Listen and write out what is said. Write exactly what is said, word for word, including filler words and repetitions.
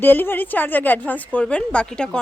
Delivery charge আগে advance করবেন, বাকিটা।